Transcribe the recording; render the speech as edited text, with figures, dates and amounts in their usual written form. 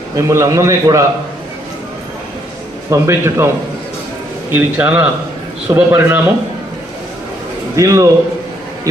మిమ్మల్ని అందరినీ కూడా పంపించటం ఇది చాలా శుభ పరిణామం. దీనిలో.